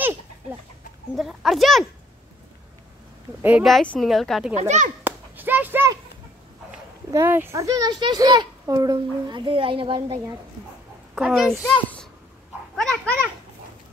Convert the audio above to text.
Arjun. Guys, നിങ്ങൾ കാട്ടിങ്ങനെ. Stay, stay. Guys. Arjun, stay, stay. അവിടെ. അത് അതിനെ പറഞ്ഞ. അർജുൻ, സ്റ്റേ. കൊട കൊട.